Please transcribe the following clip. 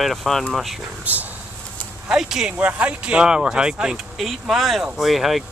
Way to find mushrooms. Hiking, we're hiking. Oh, we're hiking. 8 miles. We hiked.